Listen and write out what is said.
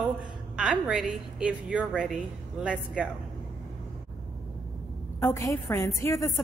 I'm ready. If you're ready, let's go. Okay, friends, here are the